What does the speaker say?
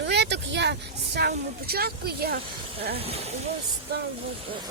Креветок я з самого початку я ось там.